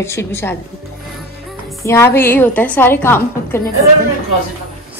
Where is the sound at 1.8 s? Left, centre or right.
Centre.